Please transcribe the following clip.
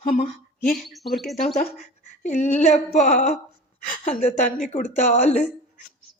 ஆமாம், ஏன் அவருக்கு ஏதாவதா? இல்லைப்பா, அந்த தண்ணி கொடுத்த ஆள்.